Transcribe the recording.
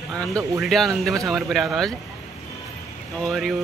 आनंद holiday आनंद में हमारे पर आज। और यो।